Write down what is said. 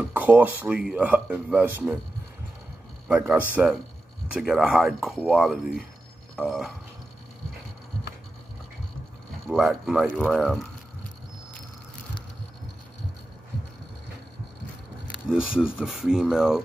Costly investment, like I said, to get a high quality Blacknight Ram. This is the female.